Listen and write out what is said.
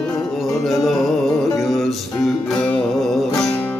ela gözlü yar.